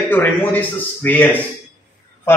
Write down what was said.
To remove these squares. For